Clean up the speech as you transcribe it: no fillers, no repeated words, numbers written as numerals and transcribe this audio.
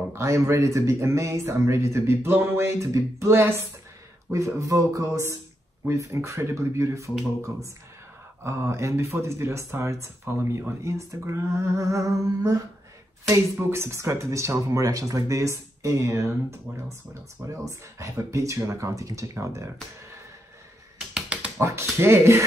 I am ready to be amazed, I'm ready to be blown away, to be blessed with vocals, with incredibly beautiful vocals. And before this video starts, follow me on Instagram, Facebook, subscribe to this channel for more reactions like this, and what else, what else, what else? I have a Patreon account, you can check me out there. Okay.